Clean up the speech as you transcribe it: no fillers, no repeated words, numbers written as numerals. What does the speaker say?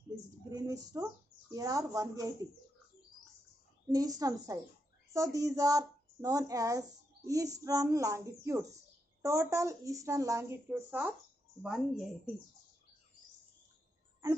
This Greenwich to here are 180 in eastern side. So these are known as eastern longitudes. Total eastern longitudes are 180. And